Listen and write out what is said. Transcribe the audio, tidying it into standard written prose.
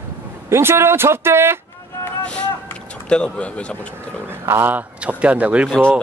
윤철 형 접대! 접대가 뭐야? 왜 자꾸 접대라 그래? 아, 접대한다고 일부러.